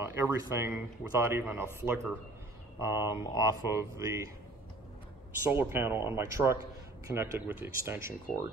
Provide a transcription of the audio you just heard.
Everything without even a flicker off of the solar panel on my truck connected with the extension cord.